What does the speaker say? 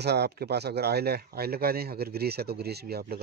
आपके पास अगर ऑयल है ऑयल लगा दें, अगर ग्रीस है तो ग्रीस भी आप लगा।